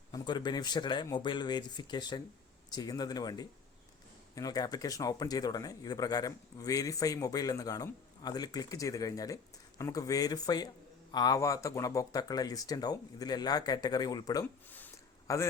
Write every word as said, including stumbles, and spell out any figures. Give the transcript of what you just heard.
നമുക്കൊരു ബെനിഫിഷ്യറിയുടെ mobile verification ചെയ്യുന്നതിന് വേണ്ടി നിങ്ങൾക്ക് ആപ്ലിക്കേഷൻ ഓപ്പൺ ചെയ്ത ഉടനെ ഇത് പ്രകാരം വെരിഫൈ മൊബൈൽ എന്ന് കാണും. അതിൽ ക്ലിക്ക് ചെയ്ത് കഴിഞ്ഞാൽ നമുക്ക് വെരിഫൈ ആവാത്ത ഗുണഭോക്താക്കളുടെ ലിസ്റ്റ് ഉണ്ടാവും. ഇതിലെല്ലാ കാറ്റഗറിയും ഉൾപ്പെടും. അത്.